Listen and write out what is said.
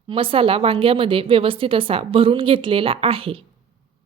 मसाला वांग्यामध्ये व्यवस्थित असा भरून घेतलेला आहे.